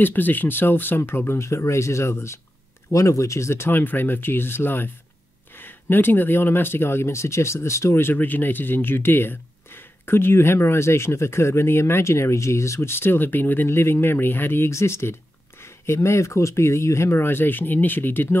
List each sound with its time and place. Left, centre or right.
0.0 s speech: left